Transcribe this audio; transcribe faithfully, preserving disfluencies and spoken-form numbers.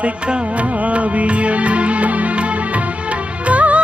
காவியம்.